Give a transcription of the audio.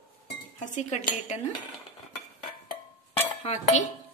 ಹಸಿ ಕಡಲೆ ಹಿಟ್ಟನ್ನು ಹಾಕಿ.